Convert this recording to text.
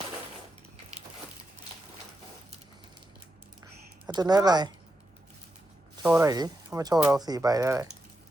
อาจารย์ได้อะไร โชว์หน่อยดิเอามาโชว์เราสี่ใบได้อะไร